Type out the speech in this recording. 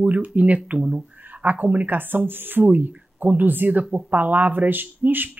E Netuno. A comunicação flui, conduzida por palavras inspiradas.